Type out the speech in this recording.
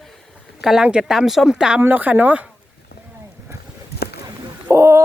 กำลังจะตำส้มตำเนาะค่ะเนาะ โอ้